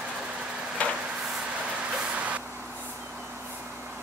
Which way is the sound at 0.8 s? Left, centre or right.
Centre.